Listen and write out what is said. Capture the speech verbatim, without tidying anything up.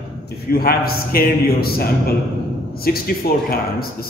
If you have scanned your sample sixty-four times, the